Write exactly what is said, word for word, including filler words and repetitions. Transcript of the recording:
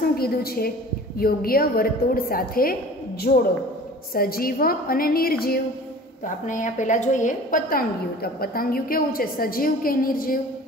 શું કીધું છે? યોગ્ય વર્તુળ સાથે જોડો, સજીવ અને નિર્જીવ. તો આપણે અહીંયા પહેલાં જોઈએ પતંગિયું. તો પતંગિયું કેવું છે? સજીવ કે નિર્જીવ?